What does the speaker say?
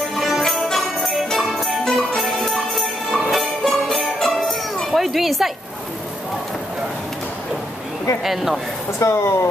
What are you doing inside? Okay. And no. Let's go.